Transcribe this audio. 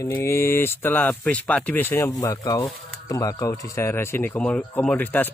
Ini setelah habis padi biasanya tembakau di daerah sini komoditas.